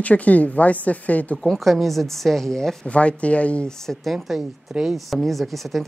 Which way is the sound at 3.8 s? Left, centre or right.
Centre.